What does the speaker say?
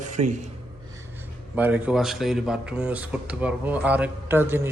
Free, বাইরে কেউ আসলে এই বাথরুম ইউজ করতে পারবো। আর একটা জিনিস।